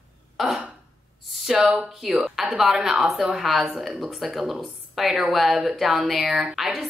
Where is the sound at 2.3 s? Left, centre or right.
Centre.